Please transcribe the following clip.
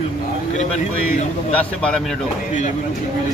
तकरीबन कोई 10 से 12 मिनट हो गए।